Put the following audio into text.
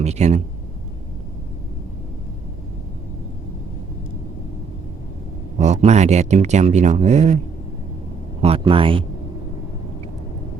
อีกเทื่อหนึ่ง ออกมาแดดแจ่มๆ พี่น้องเอ้ย ฮอดหมาย